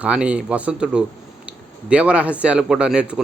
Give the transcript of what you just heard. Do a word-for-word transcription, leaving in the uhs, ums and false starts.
కానీ వసంతుడు దేవరహస్యాలు కూడా నేర్చుకున్నాడు.